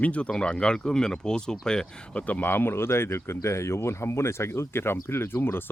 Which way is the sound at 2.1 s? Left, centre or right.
Left.